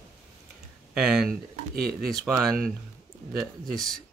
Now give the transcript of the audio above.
And this one, this